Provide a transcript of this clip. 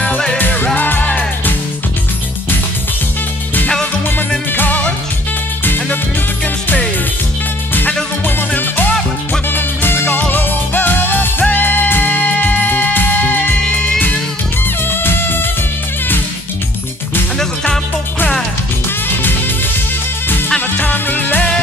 LA ride. Now there's a woman in college, and there's music in space, and there's a woman in orbit, women in music all over the place. And there's a time for crying, and a time to laugh.